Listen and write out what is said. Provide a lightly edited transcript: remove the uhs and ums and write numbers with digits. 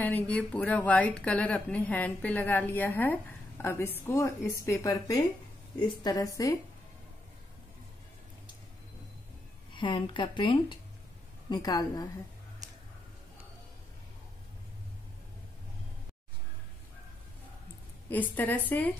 मैंने ये पूरा व्हाइट कलर अपने हैंड पे लगा लिया है। अब इसको इस पेपर पे इस तरह से हैंड का प्रिंट निकालना है। इस तरह से।